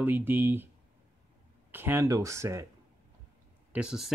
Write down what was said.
LED candle set. This was